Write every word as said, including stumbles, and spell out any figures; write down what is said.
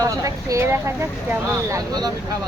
শসাটা খেয়ে দেখা যাক কেমন লাগে।